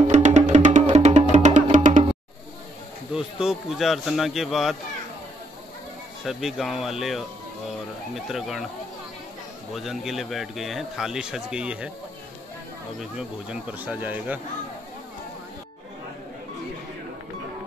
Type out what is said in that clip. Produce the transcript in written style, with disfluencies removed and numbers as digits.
दोस्तों, पूजा अर्चना के बाद सभी गांव वाले और मित्रगण भोजन के लिए बैठ गए हैं। थाली सज गई है, अब इसमें भोजन परसा जाएगा।